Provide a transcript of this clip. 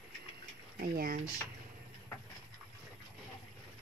Ayan.